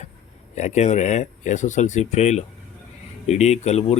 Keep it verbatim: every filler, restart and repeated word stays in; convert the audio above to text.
ಯಾಕೆಂದರೆ S S L C fail. ಇಡೀ ಕಲಬುರ್ಗಿ.